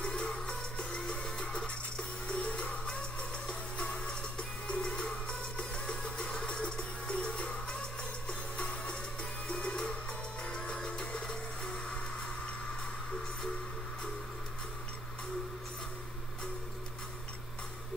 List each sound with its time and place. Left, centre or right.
0.0 s music: centre